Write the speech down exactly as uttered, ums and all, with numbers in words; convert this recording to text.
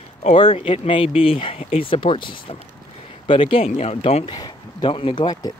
Or it may be a support system. But again, you know, don't, don't neglect it.